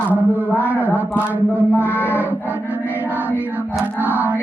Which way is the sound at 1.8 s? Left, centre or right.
Left.